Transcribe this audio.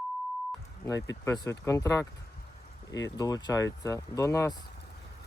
Най підписують контракт і долучаються до нас.